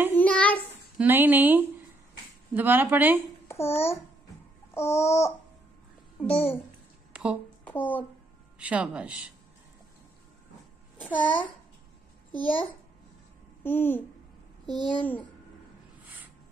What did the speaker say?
Nurse. नहीं नहीं, दोबारा पढ़ें। फ ओ ड। फो। फोड। शाबाश। फ य न यन।